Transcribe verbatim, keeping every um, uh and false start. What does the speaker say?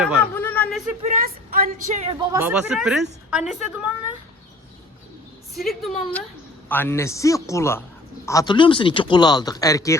Var. Ama bunun annesi prens, an şey babası, Babası prens. Annesi de dumanlı. Silik dumanlı. Annesi kula. Hatırlıyor musun? İki kula aldık. Erkeği.